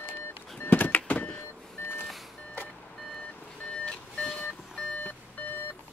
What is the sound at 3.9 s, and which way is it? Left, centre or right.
Vehicle, centre.